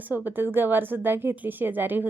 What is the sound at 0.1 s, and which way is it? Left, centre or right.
A woman's voice, right.